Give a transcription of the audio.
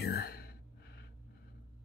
Here.